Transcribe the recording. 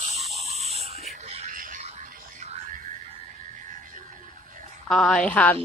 I have